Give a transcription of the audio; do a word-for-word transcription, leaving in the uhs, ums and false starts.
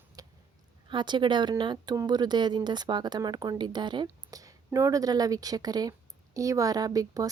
ಆಚೆಗಡೆ ಅವ್ರನ್ನ ತುಂಬು ಹೃದಯದಿಂದ ಸ್ವಾಗತ ಮಾಡಿಕೊಂಡಿದ್ದಾರೆ. ನೋಡಿದ್ರಲ್ಲ ವೀಕ್ಷಕರೇ, ಈ ವಾರ ಬಿಗ್ ಬಾಸ್.